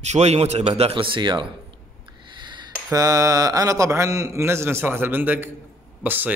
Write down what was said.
شوي متعبة داخل السيارة. فأنا طبعا منزل سرعة البندق بالصيد.